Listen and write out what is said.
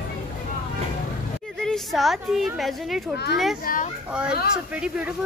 इधर ही साथ ही मेजोनेट होटल है और it's a pretty beautiful.